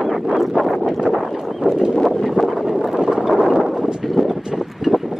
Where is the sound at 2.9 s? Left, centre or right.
Right.